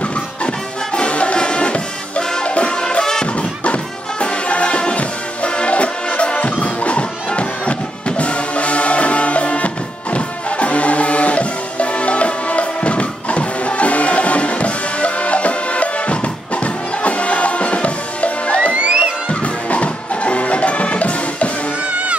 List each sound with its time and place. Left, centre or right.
0.9 s music: left
3.0 s music: left
3.3 s music: left
18.7 s music: right
19.4 s music: left